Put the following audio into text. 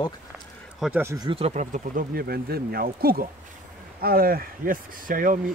Chociaż już jutro prawdopodobnie będę miał Kugoo. Ale jest Xiaomi.